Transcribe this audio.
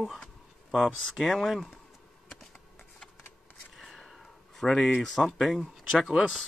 Bob Scanlon. Freddie something. Checklist.